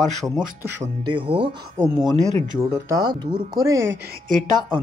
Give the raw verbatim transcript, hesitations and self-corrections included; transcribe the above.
সমস্ত সন্দেহ ও মনের জড়তা দূর করে এটা।